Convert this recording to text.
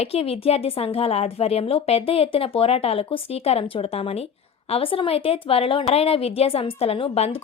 ఐక్య విద్యార్థి సంఘాల ఆధ్వర్యంలో పెద్ద ఎత్తున పోరాటాలకు శ్రీకారం చుడతామని, అవసరమైతే త్వరలో నారాయణ విద్యా సంస్థలను బంద్.